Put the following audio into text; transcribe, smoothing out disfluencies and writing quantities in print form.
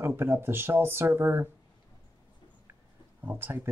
Open up the shell server. I'll type